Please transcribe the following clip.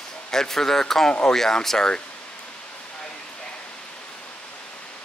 Head for the cone. Oh yeah, I'm sorry.